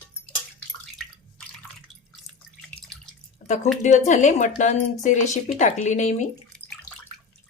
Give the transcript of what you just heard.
आता खूप दिवस झाले मटणाची रेसिपी टाकली नाही मी.